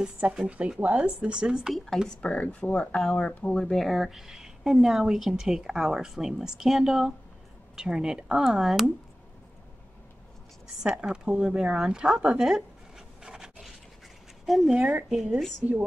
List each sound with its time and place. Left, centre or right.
0.0 s a woman's voice: centre
2.2 s speech: left
3.7 s a woman's voice: centre
10.8 s a woman's voice: centre
13.2 s rub: centre
14.4 s speech: centre
15.6 s a woman's voice: right